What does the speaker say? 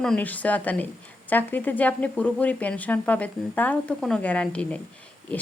নিশ্চয়তা নেই। চাকরিতে যে আপনি পুরোপুরি পেনশন পাবেন তারও তো কোনো গ্যারান্টি নেই।